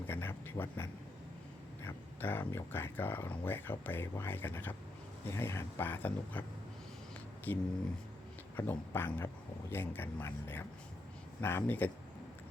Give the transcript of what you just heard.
กันนะครับที่วัดนั้น นะครับ ถ้ามีโอกาสก็ลองแวะเข้าไปไหว้กันนะครับ นี่ให้อาหารปลาสนุกครับ กิน ขนมปังครับโอ้โหแย่งกันมันเลยครับ น้ำนี่ก็